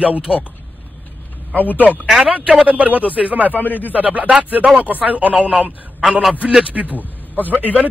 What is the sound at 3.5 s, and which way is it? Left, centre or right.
Speech, left.